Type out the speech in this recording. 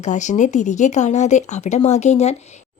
ആകാശിനെ തിരികെ കാണാതെ അവിടമാകെ ഞാൻ.